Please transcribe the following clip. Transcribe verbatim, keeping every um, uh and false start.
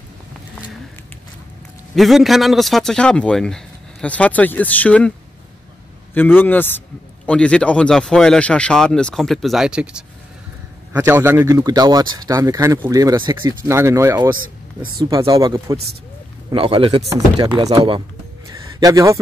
Wir würden kein anderes Fahrzeug haben wollen. Das Fahrzeug ist schön. Wir mögen es. Und ihr seht auch, unser Feuerlöscher-Schaden ist komplett beseitigt. Hat ja auch lange genug gedauert. Da haben wir keine Probleme. Das Heck sieht nagelneu aus. Ist super sauber geputzt. Und auch alle Ritzen sind ja wieder sauber. Ja, wir hoffen,